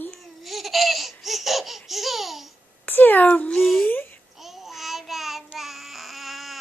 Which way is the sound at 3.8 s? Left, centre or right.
Left.